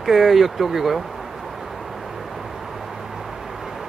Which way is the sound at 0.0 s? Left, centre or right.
Centre.